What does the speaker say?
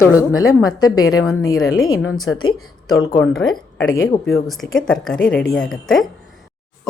ತೊಳೆದ್ಮೇಲೆ ಮತ್ತೆ ಬೇರೆ ಒಂದು ನೀರಲ್ಲಿ ಇನ್ನೊಂದು ಸತಿ ತೊಳ್ಕೊಂಡ್ರೆ ಅಡುಗೆಗೆ ಉಪಯೋಗಿಸ್ಲಿಕ್ಕೆ ತರಕಾರಿ ರೆಡಿ ಆಗುತ್ತೆ.